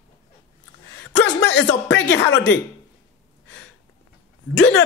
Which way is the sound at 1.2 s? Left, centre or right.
Left.